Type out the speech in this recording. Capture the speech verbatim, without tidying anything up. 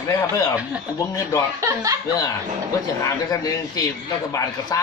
นะครับเพื่อกูบ่เงินดอกเออเพื่อจะหามได้ท่านเองจีบรัฐบาลก็ซา